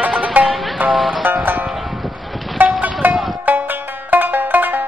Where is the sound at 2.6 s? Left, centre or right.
Right.